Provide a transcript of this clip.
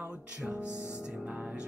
Just imagine.